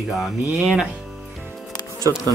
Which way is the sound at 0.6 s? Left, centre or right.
Centre.